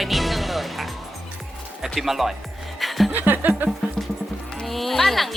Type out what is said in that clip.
นิดนึงเลยค่ะ ไอติมอร่อย นี่ บ้านหลัง